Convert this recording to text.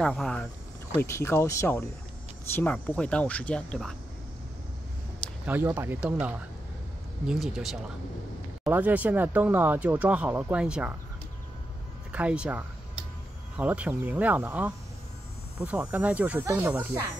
样的话会提高效率，起码不会耽误时间，对吧？然后一会儿把这灯呢拧紧就行了。好了，这现在灯呢就装好了，关一下，开一下，好了，挺明亮的啊，不错。刚才就是灯的问题。